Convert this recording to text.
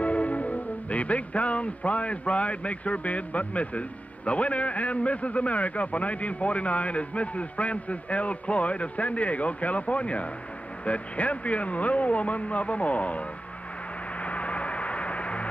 The big town's prize bride makes her bid but misses. The winner and Mrs. America for 1949 is Mrs. Frances L. Cloyd of San Diego, California, the champion little woman of 'em all.